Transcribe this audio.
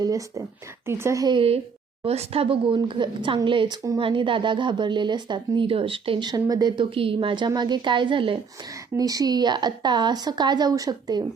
असते. तिचं हे अवस्था बघून चांगलेच उमा आणि दादा घाबरलेले असतात. नीरज टेन्शनमध्ये येतो की माझ्या मागे काय झालंय, निशी आता असं का जाऊ शकते?